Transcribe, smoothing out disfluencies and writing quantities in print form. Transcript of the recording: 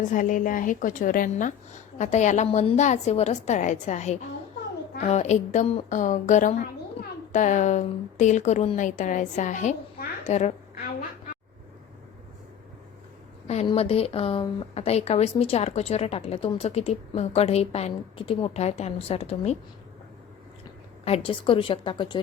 झालेल्या आहे कचोऱ्यांना. आता याला मंद आचेवरच तळायचं आहे. एकदम गरम तेल करून नाही तळायचं आहे. तर पॅनमध्ये आता एका वेळेस मी 4 कचोऱ्या टाकल्या. तुमचं किती कढई पॅन किती मोठा आहे त्यानुसार तुम्ही ॲडजस्ट करू शकता कचोरी.